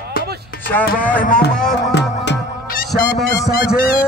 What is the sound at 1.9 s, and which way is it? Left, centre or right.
Music, left.